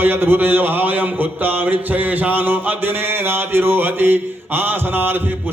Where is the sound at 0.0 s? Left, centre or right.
Right.